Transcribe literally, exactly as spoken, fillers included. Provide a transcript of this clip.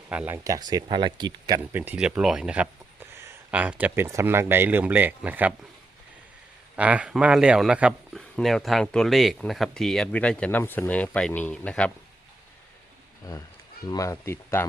อ่าหลังจากเสร็จภารกิจกันเป็นที่เรียบร้อยนะครับ อาจะเป็นสำนักใดเริ่มแรกนะครับ อ่ะมาแล้วนะครับ แนวทางตัวเลขนะครับที่แอดวิไลจะนำเสนอไปนี้นะครับ อ่ามาติดตาม